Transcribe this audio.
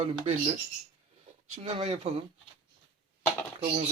Malum belli. Şimdi hemen yapalım. Kabımızı.